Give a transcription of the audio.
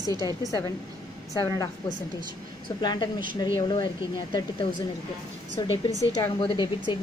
ஆயிருக்கு 7.5%. So plant and machinery எவ்வளோ இருக்கீங்க? 30,000 இருக்குது. ஸோ டெப்ரிசியேட் ஆகும்போது டெபிட் சைட்.